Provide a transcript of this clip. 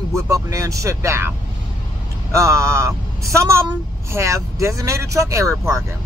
whip up in there and shut down. Some of them have designated truck area parking.